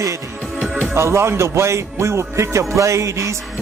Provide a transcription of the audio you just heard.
Along the way, we will pick up ladies.